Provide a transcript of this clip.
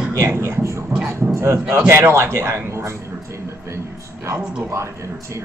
Yeah. Okay. Okay, I don't like it. I'm entertainment venues. Our robotic entertainer.